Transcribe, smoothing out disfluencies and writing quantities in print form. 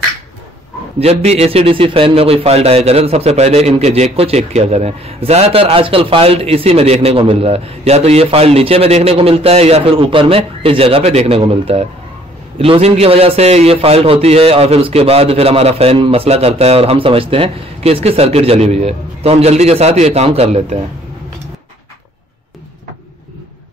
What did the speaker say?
जब भी AC/DC fan में कोई फॉल्ट आया करे तो सबसे पहले इनके जैक को चेक किया करें। ज़्यादातर आजकल फॉल्ट इसी में देखने को मिल रहा है, या तो ये फॉल्ट नीचे में देखने को मिलता है या फिर ऊपर में इस जगह पे देखने को मिलता है। लूजिंग की वजह से ये फॉल्ट होती है और फिर उसके बाद फिर हमारा फैन मसला करता है और हम समझते हैं कि इसकी सर्किट जली हुई है, तो हम जल्दी के साथ ये काम कर लेते हैं।